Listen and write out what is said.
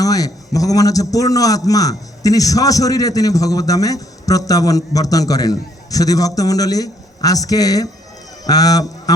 নয়, ভগবান হচ্ছে পূর্ণ আত্মা, তিনি সশরীরে তিনি ভগবত ধামে প্রত্যাবর্তন করেন। শুধু ভক্তমণ্ডলী, আজকে।